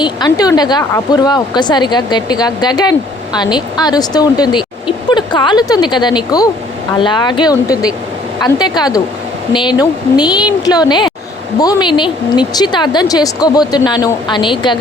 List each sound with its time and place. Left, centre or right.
0.0 s a woman's voice: centre